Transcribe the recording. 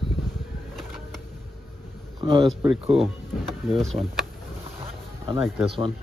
Oh, that's pretty cool. Look at this one. I like this one.